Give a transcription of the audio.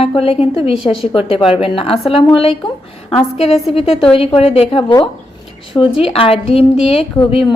করলে কিন্তু বিশ্বাসই করতে পারবেন না। আসসালামু আলাইকুম। আজকের রেসিপিতে তৈরি করে দেখাবো সুজি আর ডিম দিয়ে খুবই